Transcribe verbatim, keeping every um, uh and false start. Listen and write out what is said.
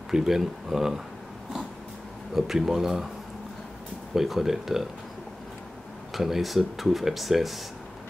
Prevent uh, a premolar, what you call that, the canine tooth abscess.